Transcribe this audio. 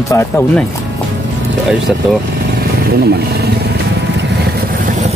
Pataw na eh. So ayos na to. Ito naman.